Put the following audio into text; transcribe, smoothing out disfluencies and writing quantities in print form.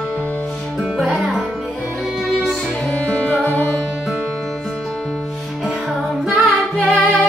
And when I miss you most, at home my bed.